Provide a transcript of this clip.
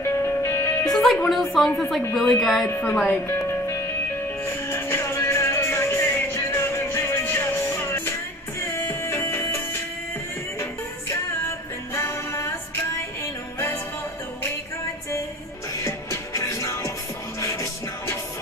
This is like one of those songs that's like really good for like.